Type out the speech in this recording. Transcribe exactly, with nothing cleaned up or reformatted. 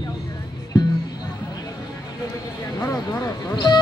ধরো ধরো ধরো।